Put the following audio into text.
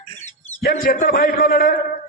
કેમ ચૈતરભાઈ એકલો લડે?